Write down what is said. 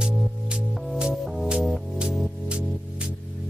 (no speech)